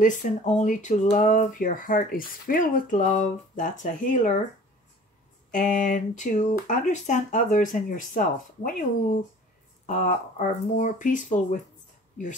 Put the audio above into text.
Listen only to love. Your heart is filled with love. That's a healer. And to understand others and yourself. When you are more peaceful with